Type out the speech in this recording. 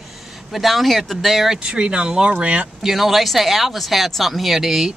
We're down here at the Dairy Treat on Lorent. You know, they say Elvis had something here to eat.